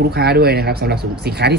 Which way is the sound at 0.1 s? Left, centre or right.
Right.